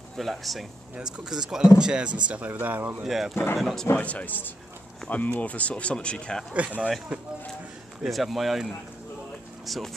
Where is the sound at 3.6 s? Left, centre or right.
Centre.